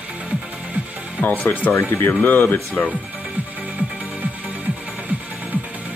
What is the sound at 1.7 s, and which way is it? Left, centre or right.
Speech, left.